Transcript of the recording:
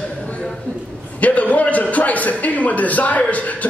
Yet the words of Christ, if anyone desires to